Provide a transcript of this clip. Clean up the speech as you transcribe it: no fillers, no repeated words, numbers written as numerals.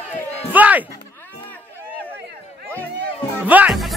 Vai! Vai!